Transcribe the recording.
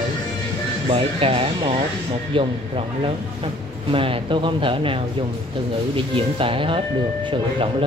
Bởi cả một vùng rộng lớn mà tôi không thể nào dùng từ ngữ để diễn tả hết được sự rộng lớn.